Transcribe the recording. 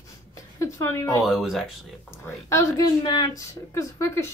It's funny, right? Oh, it was actually a great That was a good match because Ricochet.